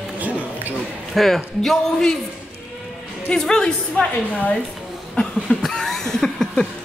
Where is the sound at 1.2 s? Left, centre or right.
Centre.